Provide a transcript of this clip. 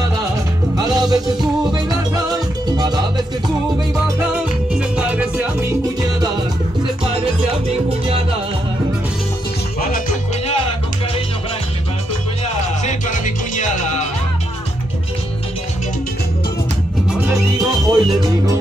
Cada vez que sube y baja, cada vez que sube y baja, se parece a mi cuñada, se parece a mi cuñada. Para tu cuñada, con cariño, Franklin, para tu cuñada. Sí, para mi cuñada. Hoy le digo, hoy le digo.